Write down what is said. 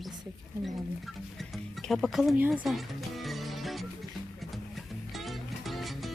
Desek. Allah Allah. Gel bakalım ya sen.